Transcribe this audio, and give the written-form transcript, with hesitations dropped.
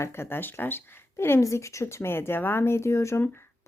Arkadaşlar, beremizi küçültmeye devam ediyorum.